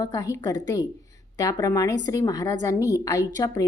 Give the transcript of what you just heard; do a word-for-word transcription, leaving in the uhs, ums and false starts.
काही करते. त्याप्रमाणे श्री महाराजांनी आईच्या प्रेम.